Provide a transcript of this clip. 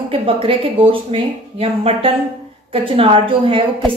कि बकरे के गोश्त में या मटन कचनार जो है वो किस।